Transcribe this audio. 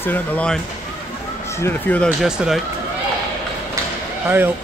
Sitting at the line. She did a few of those yesterday. Hale.